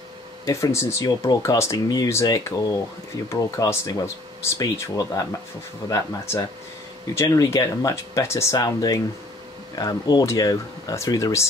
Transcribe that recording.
If, for instance, you're broadcasting music, or if you're broadcasting, well, speech for that matter, you generally get a much better sounding audio through the